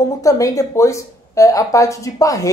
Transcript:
Como também depois a parte de parreira.